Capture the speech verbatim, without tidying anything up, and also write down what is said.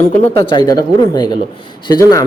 করলো, তার চাহিদাটা পূরণ হয়ে গেল। সেজন্য।